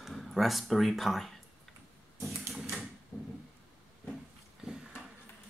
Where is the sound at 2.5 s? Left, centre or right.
Centre.